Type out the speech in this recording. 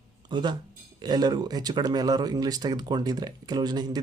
ಹೌದಾ? ಎಲ್ಲರಿಗೂ ಹೆಚ್ಚು ಕಡಿಮೆ ಎಲ್ಲರೂ ಇಂಗ್ಲೀಷ್ ತೆಗೆದುಕೊಂಡಿದ್ರೆ, ಕೆಲವು ಜನ ಹಿಂದಿ.